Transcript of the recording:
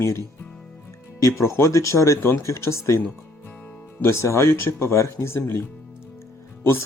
Мірі і проходить шари тонких частинок, досягаючи поверхні Землі. У